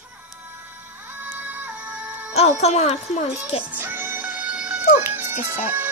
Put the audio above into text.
Oh, come on, come on, let's get. Oh, let's just start.